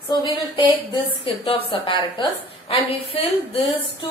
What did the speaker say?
So we will take this Kirchhoff's apparatus and we fill these two